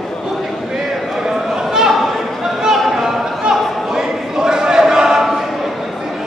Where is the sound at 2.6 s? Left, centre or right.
Centre.